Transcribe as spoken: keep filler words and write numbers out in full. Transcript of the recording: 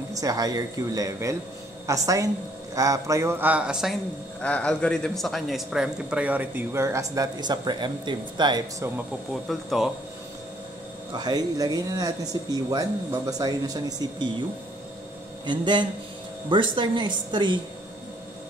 Kasi higher queue level. Assigned uh, prior, uh, assigned uh, algorithm sa kanya is preemptive priority, whereas that is a preemptive type. So, mapuputol to. Okay, ilagay na natin si P one. Babasahin na siya ni C P U. And then, burst time niya is three.